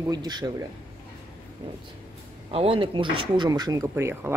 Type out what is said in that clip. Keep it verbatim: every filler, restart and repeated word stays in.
Будет дешевле. Вот. А вон и к мужичку уже машинка приехала.